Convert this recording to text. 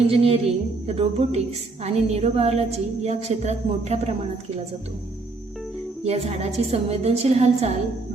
Engineering, robotics आणि neurobiology या क्षेत्रात मोठ्या प्रमाणात केला जातो. या झाडाची संवेदनशील हालचाल.